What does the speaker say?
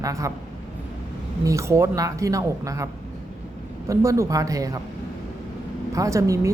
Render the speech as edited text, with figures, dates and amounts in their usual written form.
นะครับ มีโค้ดนะที่หน้าอกนะครับ เพื่อนๆดูพระแท้ครับ พระจะมี